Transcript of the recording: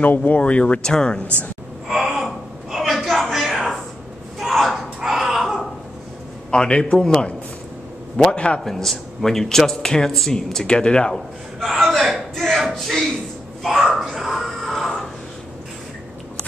Warrior returns. Oh my god, my ass! Fuck! Ah! On April 9th, what happens when you just can't seem to get it out? Ah, that damn cheese! Fuck! Ah!